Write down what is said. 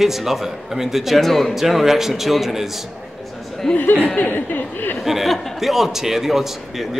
Kids love it. I mean, the general reaction of children is, you know, the odd tear, the odd.